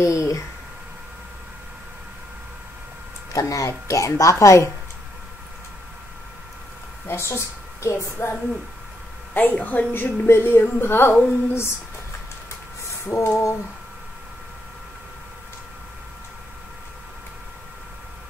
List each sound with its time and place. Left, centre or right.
0.0 s speech: left
3.3 s a woman's voice: left
7.1 s speech: left
9.3 s a woman's voice: left
10.0 s speech: left
12.8 s speech: left